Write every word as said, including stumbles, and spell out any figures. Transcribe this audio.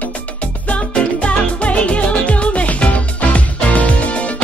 Something about the way you do me.